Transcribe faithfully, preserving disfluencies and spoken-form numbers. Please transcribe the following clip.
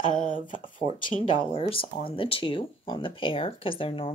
of fourteen dollars on the two, on the pair, because they're normally